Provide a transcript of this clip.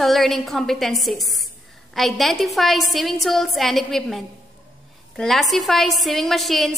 Learning competencies. Identify sewing tools and equipment. Classify sewing machines.